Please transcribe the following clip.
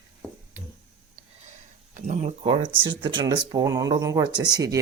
നമ്മൾ കുഴച്ചെടുത്തിട്ടുണ്ട്. സ്പൂൺ കൊണ്ടൊന്നും കുഴച്ചാൽ.